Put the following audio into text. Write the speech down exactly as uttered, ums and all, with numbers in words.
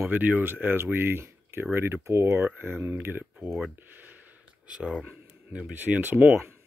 More videos as we get ready to pour and get it poured. So you'll be seeing some more.